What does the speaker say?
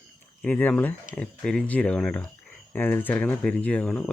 ഇനി ഇത് നമ്മൾ പെരിഞ്ജീരകമാണ് കേട്ടോ. ഞാൻ ഇതിൽ ചേർക്കുന്ന പെരിഞ്ജീരകമാണ്.